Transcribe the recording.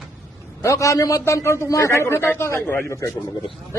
हो का, आम्ही मतदान करून तुम्हाला काय करू, काय करू, अजिबात काय करू नका बस.